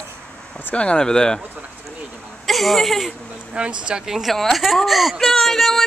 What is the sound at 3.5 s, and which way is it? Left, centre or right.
Speech, centre.